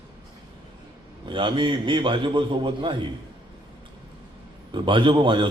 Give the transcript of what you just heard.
म्हणजे मी भाजपसोबत नाही तर भाजप माझ्या.